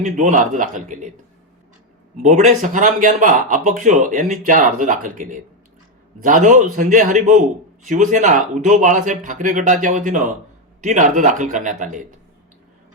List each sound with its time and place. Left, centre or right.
0.0 s speech: right
2.2 s speech: right